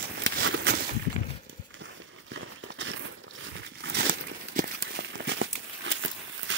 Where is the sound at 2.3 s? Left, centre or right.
Right.